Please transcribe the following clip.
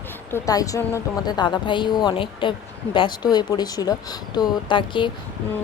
তো তাই জন্য তোমাদের দাদাভাইও অনেকটা ব্যস্ত হয়ে পড়েছিল। তো তাকে।